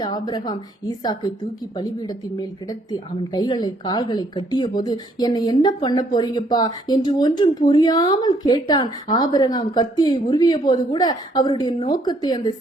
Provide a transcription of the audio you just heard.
Abraham ஈசாக்கை தூக்கி பலிபீடத்தின் மேல் கிடத்தி அவன் கைகளை கால்களை கட்டிய போது, என்னை என்ன பண்ண போறீங்கப்பா என்று ஒன்றும் புரியாமல் கேட்டான். ஆபிரகாம் கத்தியை உருவிய போது கூட அவருடைய நோக்கத்தை அந்த